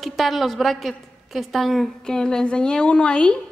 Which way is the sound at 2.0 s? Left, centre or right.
Centre.